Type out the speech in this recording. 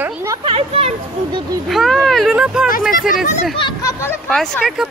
Luna Park varmış burada duydum. Ha, Luna Park meselesi. Kapalı park. Başka.